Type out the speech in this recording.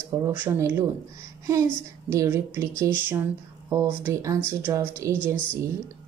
Corruption alone. Hence, the replication of the anti-graft agency.